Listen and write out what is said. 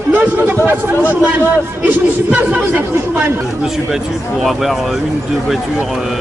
Non, je ne dors pas sur mon chômage et je ne suis pas heureuse d'être au chômage. Je me suis battu pour avoir une ou deux voitures.